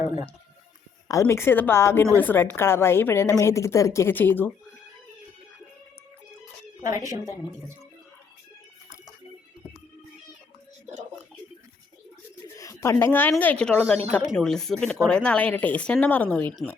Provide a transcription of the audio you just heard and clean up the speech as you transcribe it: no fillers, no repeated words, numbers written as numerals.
അത് മിക്സ് ചെയ്തപ്പോൾ ആകെ നൂഡിൽസ് റെഡ് കളറായി. പിന്നെ എന്റെ മേത്തേക്ക് തെറിക്കുകയൊക്കെ ചെയ്തു. പണ്ടെങ്ങാനും കഴിച്ചിട്ടുള്ളതാണ് ഈ കപ്പ് നൂഡിൽസ്. പിന്നെ കുറേ നാളായി അതിന്റെ ടേസ്റ്റ് തന്നെ മറന്നു പോയിരുന്നു.